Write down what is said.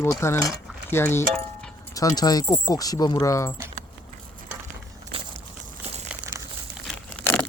못하는 희안이 천천히 꼭꼭 씹어 물어.